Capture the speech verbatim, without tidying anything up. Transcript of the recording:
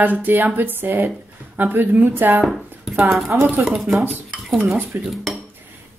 Rajouter un peu de sel, un peu de moutarde, enfin à votre contenance, convenance plutôt.